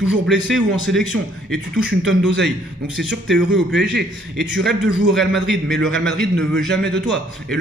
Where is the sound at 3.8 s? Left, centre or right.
Right.